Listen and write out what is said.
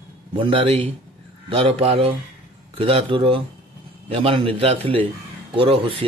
ଭଣ୍ଡାରୀ, ଦ୍ୱାରପାଳ, କ୍ଷୁଧାତୁର ଏମାନେ ନିଦ୍ରା ଥିଲେ କୋର ହୁସିଆର।